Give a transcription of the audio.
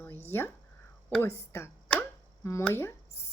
Я. Ось така моя.